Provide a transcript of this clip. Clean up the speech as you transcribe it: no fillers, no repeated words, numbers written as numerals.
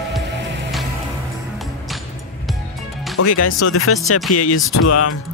Okay guys, so the first step here is to